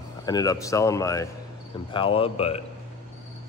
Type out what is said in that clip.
I ended up selling my Impala, but